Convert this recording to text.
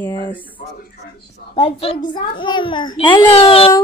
Yes. Like for example, Hello.